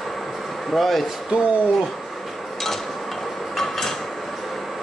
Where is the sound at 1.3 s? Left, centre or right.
Right.